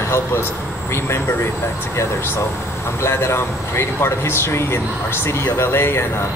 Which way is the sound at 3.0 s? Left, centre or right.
Left.